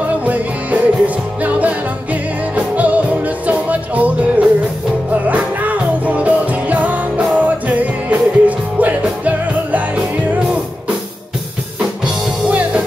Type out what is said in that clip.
Ways. Now that I'm getting older, so much older, I long for those young boy days with a girl like you. With a